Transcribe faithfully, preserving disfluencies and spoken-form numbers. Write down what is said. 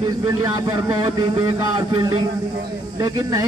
इस फील्ड यहाँ पर बहुत ही बेकार फील्डिंग, लेकिन नहीं।